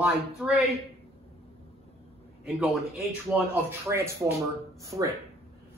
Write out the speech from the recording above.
Line 3 and go into H1 of transformer 3.